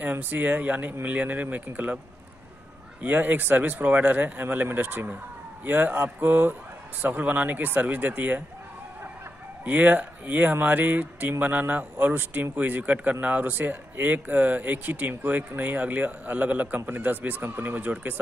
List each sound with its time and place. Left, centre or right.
0.0 s speech: right
3.0 s speech: right
9.7 s speech: right